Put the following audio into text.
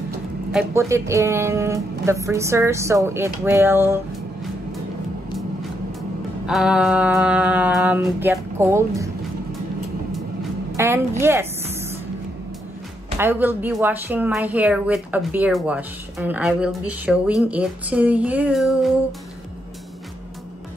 I put it in the freezer so it will get cold. And yes, I will be washing my hair with a beer wash and I will be showing it to you.